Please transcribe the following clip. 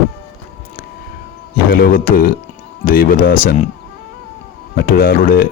ഇഹലോകത്ത് ദൈവദാസൻ മറ്റൊരാളുടെ